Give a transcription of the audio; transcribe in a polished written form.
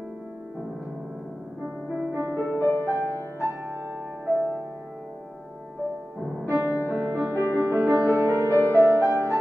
(no speech)